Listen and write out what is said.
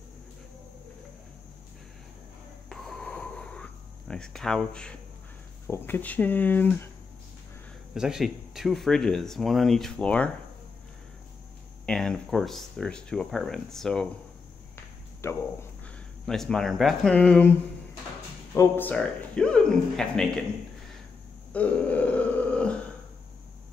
Nice couch, full kitchen. There's actually two fridges, one on each floor. And of course, there's two apartments, so double. Nice modern bathroom. Oh, sorry, I'm half naked.